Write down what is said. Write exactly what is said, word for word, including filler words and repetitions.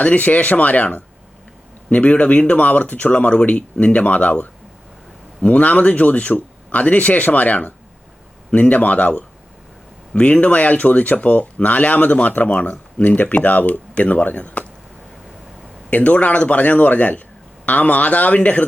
അതിനുശേഷം ആരാണ്? നബിയുടെ വീണ്ടും ആവർത്തിച്ചുള്ള മറുപടി, നിന്റെ മാതാവ്. മൂന്നാമത് ചോദിച്ചു, അതിനുശേഷം ആരാണ്? നിന്റെ മാതാവ്. വീണ്ടും അയാൾ ചോദിച്ചപ്പോൾ നാലാമത് മാത്രമാണ് നിന്റെ പിതാവ് എന്ന് പറഞ്ഞത്. എന്തുകൊണ്ടാണത് പറഞ്ഞതെന്ന് പറഞ്ഞാൽ, ആ മാതാവിന്റെ ഹൃദയ